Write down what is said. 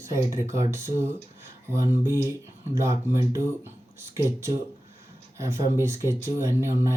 Site records, 1B document, sketch, FMB sketch అన్నీ ఉన్నాయి.